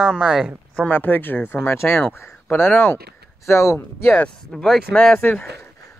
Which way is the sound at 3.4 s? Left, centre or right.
Left.